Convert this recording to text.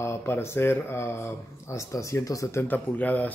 Para hacer hasta 170 pulgadas.